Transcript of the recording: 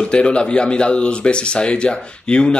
Soltero la había mirado dos veces a ella y una.